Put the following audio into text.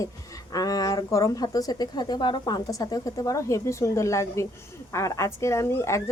আর গরম ভাতের সাথে খেতে পারো, পান্তার সাথেও খেতে পারো, হেভি সুন্দর লাগবে। আর আজকের আমি একজন।